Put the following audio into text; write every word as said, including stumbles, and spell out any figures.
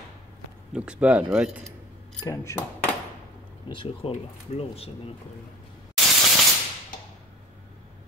Looks bad, right? Kanske. Jag ska kolla. Blåsa den och kolla.